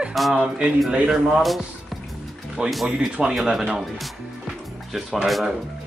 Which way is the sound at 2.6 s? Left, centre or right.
Centre.